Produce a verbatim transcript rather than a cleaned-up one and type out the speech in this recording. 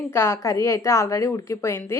ఇంకా కర్రీ అయితే ఆల్రెడీ ఉడికిపోయింది.